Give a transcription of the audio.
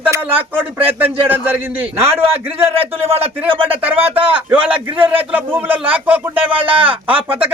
లాక్కోని ప్రయత్నం చేయడం జరిగింది. నాడు ఆ గిరిజన రైతులు ఇవాళ తిరగబడ్డ తర్వాత ఇవాళ గిరిజన రైతుల భూములు లాక్కోకుండా ఇవాళ ఆ పథకం.